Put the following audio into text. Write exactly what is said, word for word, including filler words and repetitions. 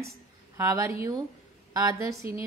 How are you? Adarsh Senior.